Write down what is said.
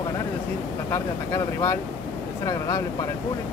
Ganar, es decir, tratar de atacar al rival, de ser agradable para el público.